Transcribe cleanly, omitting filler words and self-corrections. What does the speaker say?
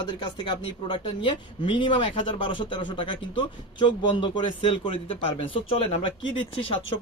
আমাদের কাছ থেকে আপনি এই প্রোডাক্টটা নিয়ে মিনিমাম 1000, 1200, 1300 টাকা কিন্তু চোখ বন্ধ করে সেল করে দিতে পারবেন। সো চলেন আমরা কি দিচ্ছি 700।